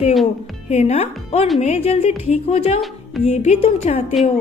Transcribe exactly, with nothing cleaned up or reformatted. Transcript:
हो, है ना? और मैं जल्दी ठीक हो जाऊं, ये भी तुम चाहते हो।